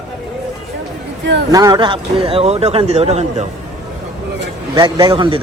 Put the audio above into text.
না না, ওটা ওখানে দিয়ে দাও, ওটা ওখানে দিয়ে দাও, ব্যাগ ওখানে দিয়ে দাও।